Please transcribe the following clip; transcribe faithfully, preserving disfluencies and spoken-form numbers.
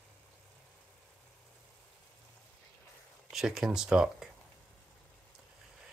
Chicken stock.